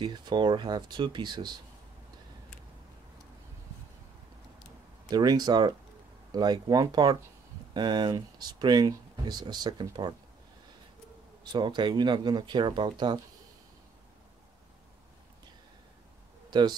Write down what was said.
54 have two pieces. The rings are like one part and spring is a second part. So okay, we're not gonna care about that. There's